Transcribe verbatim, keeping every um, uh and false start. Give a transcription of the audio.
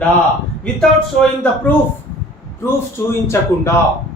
Without showing the proof, proof చూపించకుండా.